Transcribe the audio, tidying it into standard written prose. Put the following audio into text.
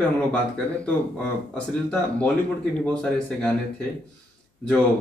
हम लोग बात कर रहे हैं तो अश्लीलता बॉलीवुड के भी बहुत सारे ऐसे गाने थे जो।